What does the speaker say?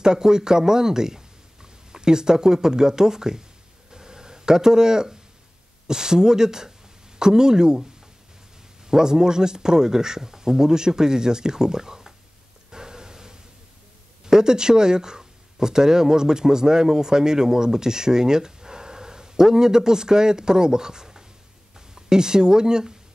Такой командой и с такой подготовкой, которая сводит к нулю возможность проигрыша в будущих президентских выборах. Этот человек, повторяю, может быть, мы знаем его фамилию, может быть, еще и нет, он не допускает промахов. И сегодня